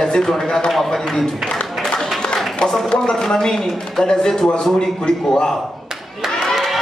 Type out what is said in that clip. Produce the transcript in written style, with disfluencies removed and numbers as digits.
Zetu wanaonekana kama wafanyi vitu, kwa sababu kwanza tunaamini dada zetu wazuri kuliko wao.